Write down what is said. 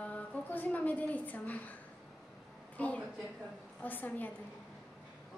Koliko uzimam jedinica, mama? Koliko ti je krv? 8-1.